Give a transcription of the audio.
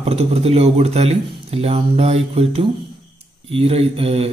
അപ്പുറത്തും ഇപ്പുറത്ത് ലോഗ് കൊടുത്താൽ lambda equal to E.